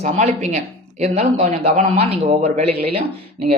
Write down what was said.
சமாளிப்பீங்க. இருந்தாலும் கொஞ்சம் கவனமாக நீங்கள் ஒவ்வொரு வேலைகளிலும் நீங்கள்.